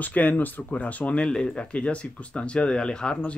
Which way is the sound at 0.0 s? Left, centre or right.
Left.